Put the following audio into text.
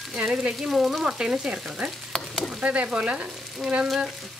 ഞാനിതിലേക്ക് 3 മുട്ടയാണ് ചേർക്കുന്നത്. മുട്ട ഇതേപോലെ ഇങ്ങനെ ഒന്ന്